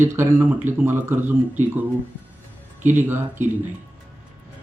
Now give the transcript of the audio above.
शेतकऱ्यांना म्हटले तुम्हाला कर्जमुक्ती करू, केली का? केली नाही.